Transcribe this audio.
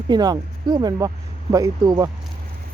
พี่น้อง คือแม่นบ่ ผักอีตู่บ่